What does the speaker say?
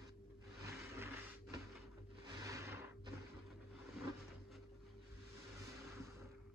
(no speech)